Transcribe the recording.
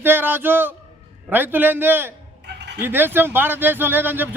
రాజు, రైతులేందే ఈ దేశం భారతదేశం లేదని చెప్పి.